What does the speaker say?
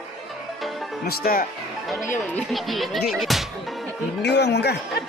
Musta? Diwang man ka.